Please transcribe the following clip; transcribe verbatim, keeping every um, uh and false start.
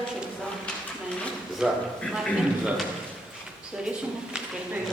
За. Мельник. За. Мартин. За. Все, рішення прийнято.